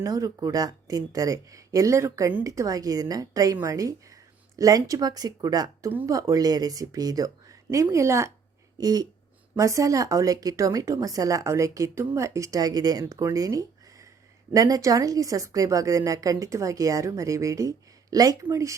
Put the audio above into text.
ಸಣ್ಣವರು ಕೂಡ ತಿಂತಾರೆ. ಎಲ್ಲರೂ ಖಂಡಿತವಾಗಿ ಇದನ್ನು ಟ್ರೈ ಮಾಡಿ. ಲಂಚ್ ಬಾಕ್ಸಿಗೆ ಕೂಡ ತುಂಬ ಒಳ್ಳೆಯ ರೆಸಿಪಿ ಇದು. ನಿಮಗೆಲ್ಲ ಈ ಮಸಾಲ ಅವಲಕ್ಕಿ, ಟೊಮೆಟೊ ಮಸಾಲ ಅವಲಕ್ಕಿ ತುಂಬ ಇಷ್ಟ ಆಗಿದೆ ಅಂದ್ಕೊಂಡಿದ್ದೀನಿ. ನನ್ನ ಚಾನಲ್ಗೆ ಸಬ್ಸ್ಕ್ರೈಬ್ ಆಗೋದನ್ನು ಖಂಡಿತವಾಗಿ ಯಾರೂ ಮರಿಬೇಡಿ. ಲೈಕ್ ಮಾಡಿ.